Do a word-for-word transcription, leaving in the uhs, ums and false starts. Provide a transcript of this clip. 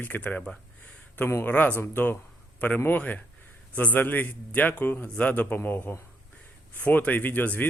Треба. Тому разом до перемоги. Заздалегідь дякую за допомогу. Фото і відеозвіт.